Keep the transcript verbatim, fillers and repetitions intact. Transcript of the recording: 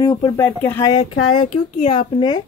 ऊपर बैठ के हाया खाया क्यों किया आपने?